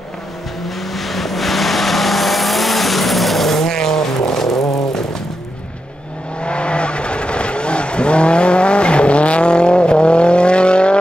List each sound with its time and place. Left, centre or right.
0.9 s vehicle: centre
6.4 s vehicle: left